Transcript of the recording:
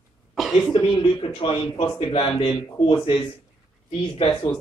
Histamine, leukotriene, prostaglandin causes these vessels.